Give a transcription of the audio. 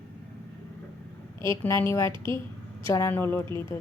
એક નાની વાટકી ચણાનો લોટ લીધો.